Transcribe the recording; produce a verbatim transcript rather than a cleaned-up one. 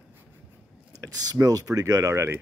It smells pretty good already.